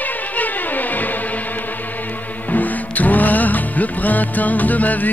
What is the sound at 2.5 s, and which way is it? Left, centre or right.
Music, left.